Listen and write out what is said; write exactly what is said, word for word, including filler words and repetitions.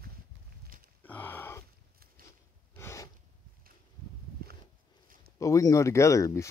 But we can go together. It'd be